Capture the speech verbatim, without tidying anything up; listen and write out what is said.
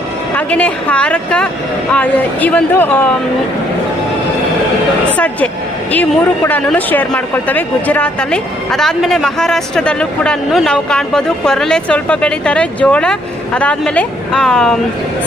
ಹಾಗೆಯೇ ಹಾರಕ, ಆ, ಈ ಒಂದು ಆಮ್, ಸಜ್ಜೆ, ಈ ಮೂರು ಕೂಡ ಶೇರ್ ಮಾಡ್ಕೊಳ್ತವೆ ಗುಜರಾತಲ್ಲಿ. ಅದಾದಮೇಲೆ ಮಹಾರಾಷ್ಟ್ರದಲ್ಲೂ ಕೂಡ ನಾವು ಕಾಣ್ಬೋದು, ಕೊರಲೆ ಸ್ವಲ್ಪ ಬೆಳೀತಾರೆ, ಜೋಳ, ಅದಾದಮೇಲೆ.